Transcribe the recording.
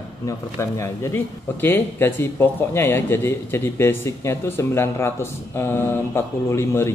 Ini overtime-nya. Jadi oke, gaji pokoknya ya, jadi basicnya itu 945.000.